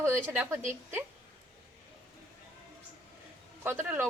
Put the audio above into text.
হয়েছে দেখো দেখতে, কতটা।